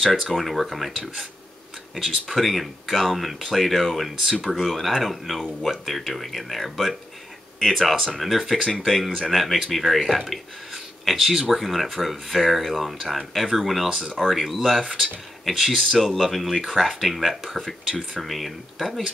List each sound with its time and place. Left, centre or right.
0.0 s speech: centre
13.8 s speech: centre
14.3 s speech: centre